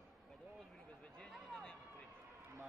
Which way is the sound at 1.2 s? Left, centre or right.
Centre.